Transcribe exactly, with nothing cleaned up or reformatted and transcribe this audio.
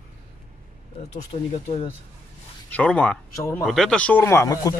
То, что они готовят. Шаурма. Шаурма. Вот это шаурма. Мы купили.